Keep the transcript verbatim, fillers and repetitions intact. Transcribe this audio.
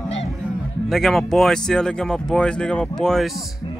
Look at my boys here, look at my boys, look at my boys.